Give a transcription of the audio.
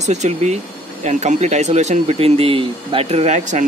Switch will be in complete isolation between the battery racks and